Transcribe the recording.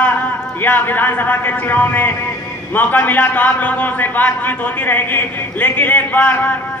या विधानसभा के चुनाव में मौका मिला तो आप लोगों से बातचीत होती रहेगी, लेकिन एक बार।